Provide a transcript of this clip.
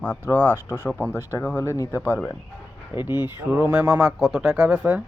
মাত্র 850 টাকা হলে নিতে পারবেন। এটি শোরুমে মামা কত টাকা বেচে?